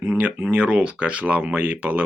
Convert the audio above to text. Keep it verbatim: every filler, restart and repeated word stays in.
Тренировка шла в моей.